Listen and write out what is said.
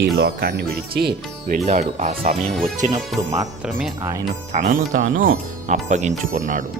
ఈ లోకాన్ని విడిచి వెళ్ళాడు. ఆ సమయం వచ్చినప్పుడు మాత్రమే ఆయన తనను తాను అప్పగించుకున్నాడు.